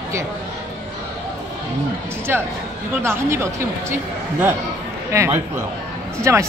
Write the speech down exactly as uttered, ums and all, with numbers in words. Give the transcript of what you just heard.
이게 음. 진짜 이걸 다 한 입에 어떻게 먹지? 근데 네. 맛있어요. 진짜 맛있.